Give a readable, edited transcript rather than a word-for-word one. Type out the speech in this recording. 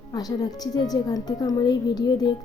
আশা রাখছি যে যেখান থেকে আমার এই ভিডিও।